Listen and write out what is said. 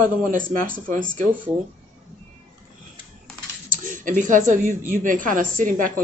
The one that's masterful and skillful. And because of you, you've been kind of sitting back on.